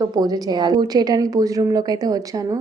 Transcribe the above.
So పూజ చేయాలి. పూజ చేయడానికి పూజ రూమ్లోకి అయితే వచ్చాను.